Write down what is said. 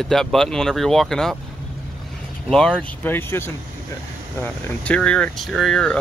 Hit that button whenever you're walking up. Large, spacious, and interior, exterior.